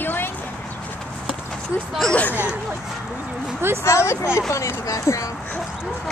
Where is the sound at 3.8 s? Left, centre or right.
Left.